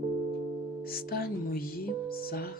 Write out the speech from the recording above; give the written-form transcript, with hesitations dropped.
Стань моїм захистом.